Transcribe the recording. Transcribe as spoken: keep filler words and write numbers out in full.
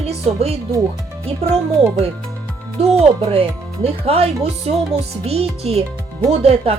Лісовий дух і промовив: "Добре, нехай в усьому світі буде.